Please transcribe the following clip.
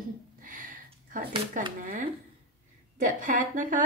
ขอดูก่อนนะ The Path นะคะ